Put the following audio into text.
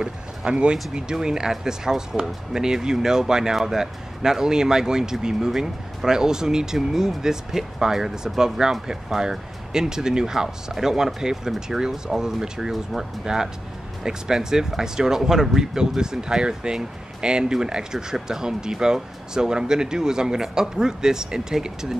I'm going to be doing at this household. Many of you know by now that not only am I going to be moving, but I also need to move this pit fire, this above ground pit fire, into the new house. I don't want to pay for the materials, although the materials weren't that expensive. I still don't want to rebuild this entire thing and do an extra trip to Home Depot. So what I'm going to do is I'm going to uproot this and take it to the